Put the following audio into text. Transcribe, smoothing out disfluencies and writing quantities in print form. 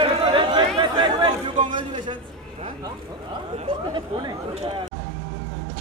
Congratulations.